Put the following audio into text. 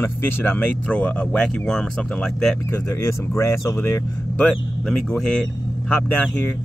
To fish it, I may throw a wacky worm or something like that because there is some grass over there. But let me go ahead, hop down here.